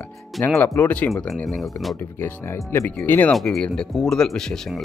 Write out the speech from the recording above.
ഞങ്ങൾ അപ്ലോഡ് ചെയ്യുമ്പോൾ തന്നെ നിങ്ങൾക്ക് നോട്ടിഫിക്കേഷനായി ലഭിക്കും. ഇനി നമുക്ക് വീടിന്റെ കൂടുതൽ വിശേഷങ്ങൾ.